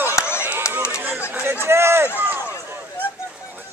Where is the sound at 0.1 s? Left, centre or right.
Left.